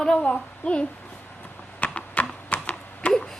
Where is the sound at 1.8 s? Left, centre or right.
Left.